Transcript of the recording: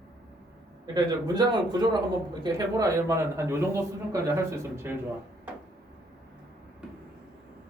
그러니까 이제 문장을 구조를 한번 이렇게 해보라 이러면은 한 요 정도 수준까지 할 수 있으면 제일 좋아.